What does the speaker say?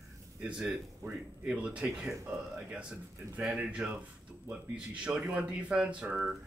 Were you able to take, I guess, advantage of what BC showed you on defense, or?